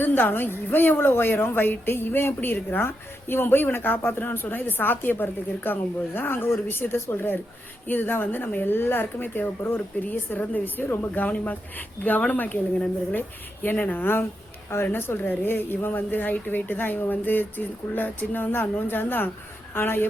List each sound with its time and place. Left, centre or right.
0.0 s speech: left